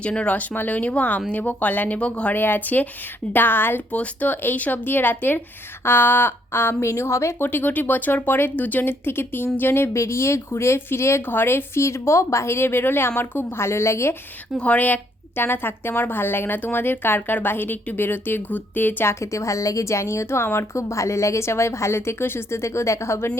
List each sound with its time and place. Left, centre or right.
0.0 s speech: centre
2.3 s a woman's voice: left
3.9 s a woman's voice: left
11.2 s speech: left
14.6 s a woman's voice: left
19.2 s speech: left